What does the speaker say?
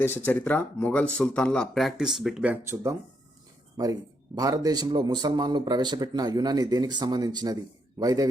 దేశ చరిత్ర, Mughal సుల్తాన్ల practice bit bank చూద్దాం. మరి భారతదేశంలో ముసల్మాన్లు ప్రవేశపెట్టిన యునాని దేనికి సంబంధించినది? వైద్య.